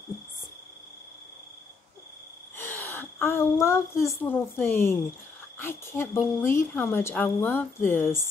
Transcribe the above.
I love this little thing. I can't believe how much I love this.